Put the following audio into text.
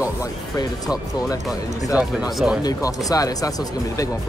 Got like three of the top four left, like in yourself, and like we've got Newcastle Saturday, so that's also going to be the big one for